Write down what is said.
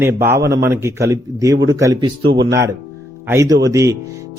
భావన మనకి దేవుడు కల్పిస్తూ ఉన్నాడు. ఐదవది,